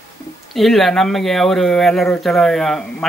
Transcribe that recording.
ಇಲ್ಲ, ನಮಗೆ ಅವರು ಎಲ್ಲರೂ ಚಲೋ.